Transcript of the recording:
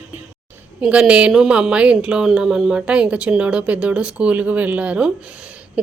ఇంకా నేను మా అమ్మాయి ఇంట్లో ఉన్నామన్నమాట. ఇంకా చిన్నోడు పెద్దోడు స్కూల్కి వెళ్ళారు.